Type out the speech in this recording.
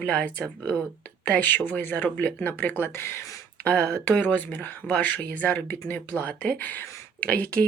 Те, що ви заробляєте, наприклад, той розмір вашої заробітної плати, який